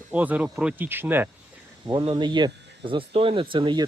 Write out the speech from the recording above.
Озеро протічне. Воно не є застойне, це не є.